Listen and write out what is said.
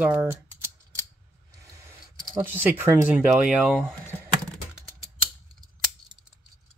Our, let's just say Crimson Belial.